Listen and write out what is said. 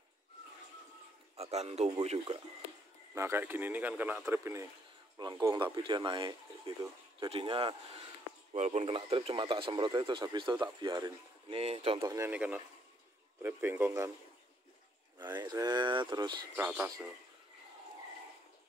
Akan tumbuh juga. Nah kayak gini ini kan kena trip ini, melengkung tapi dia naik kayak gitu. Jadinya walaupun kena trip cuma tak semprot aja, terus habis itu tak biarin. Ini contohnya nih kena trip bengkong kan, naik saya terus ke atas tuh.